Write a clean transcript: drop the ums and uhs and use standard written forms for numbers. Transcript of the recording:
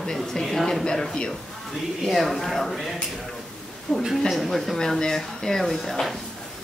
Bit so you can get a better view. There we go. Kind of work around there. There we go.